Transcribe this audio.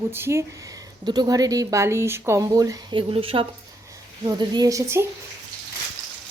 গুছিয়ে দুটো ঘরেরই বালিশ, কম্বল এগুলো সব রোদে দিয়ে এসেছি।